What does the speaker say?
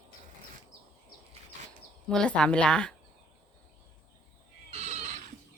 มื้อละสามเวลา